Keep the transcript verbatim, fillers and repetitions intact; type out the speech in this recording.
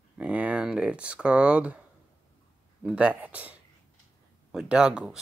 And it's called that. With doggos.